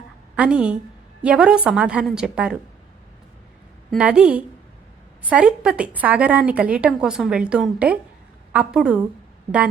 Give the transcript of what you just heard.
అని ఎవరో సమాధానం చెప్పారు. నది సరిత్పతి సాగరాన్ని కలియటం కోసం వెళ్తూ ఉంటే అప్పుడు దాని